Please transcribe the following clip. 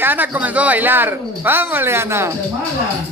Ana comenzó a bailar. ¡Vamos, Ana!